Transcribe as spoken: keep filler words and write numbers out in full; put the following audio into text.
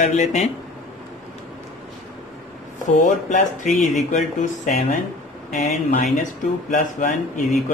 कर लेते हैं। Four plus three is equal to seven and minus two plus one is equal.